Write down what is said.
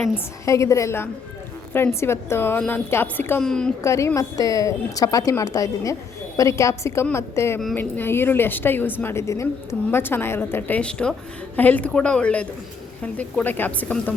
Friends, ಹೇಗಿದ್ದೀರ ಎಲ್ಲ? Friends, ಇವತ್ತು ನಾನು ಕ್ಯಾಪ್ಸಿಕಮ್ ಕರಿ ಮತ್ತು ಚಪಾತಿ ಮಾಡ್ತಾಯಿದ್ದೀನಿ. ಬರೀ ಕ್ಯಾಪ್ಸಿಕಮ್ ಮತ್ತು ಈರುಳ್ಳಿ ಅಷ್ಟೇ ಯೂಸ್ ಮಾಡಿದ್ದೀನಿ. ತುಂಬ ಚೆನ್ನಾಗಿರುತ್ತೆ ಟೇಸ್ಟು, ಹೆಲ್ತ್ ಕೂಡ ಒಳ್ಳೆಯದು. ಹೆಲ್ತಿಗೆ ಕೂಡ ಕ್ಯಾಪ್ಸಿಕಮ್ ತುಂಬ.